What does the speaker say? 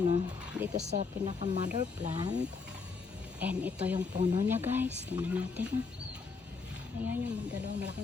No, dito sa pinaka mother plant. And ito yung puno niya, guys. Tingnan natin. Oh. Ayan yung dalawang malaking